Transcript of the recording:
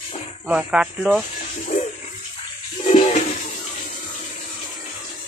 মা কাটলো।